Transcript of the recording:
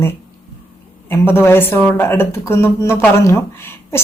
80 വയസ്സോട് അടുത്തുക്കുന്നു പറഞ്ഞു.